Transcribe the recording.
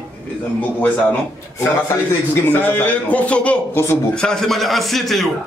Mezanmi, m poko wè sa non. Sa rele kosobo. Kosobo. Sa se manje ansyen te yo.